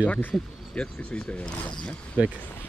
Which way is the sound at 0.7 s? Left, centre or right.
Left.